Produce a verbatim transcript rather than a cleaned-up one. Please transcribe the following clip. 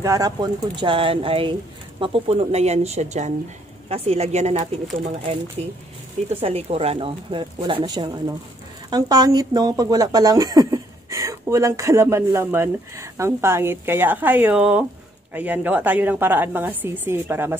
Garapon ko dyan ay mapupuno na yan siya dyan. Kasi lagyan na natin itong mga empty dito sa likuran, oh. Wala na siyang ano. Ang pangit, no? Pag wala palang walang kalaman-laman. Ang pangit. Kaya kayo, ayan, gawa tayo ng paraan mga sisi para mas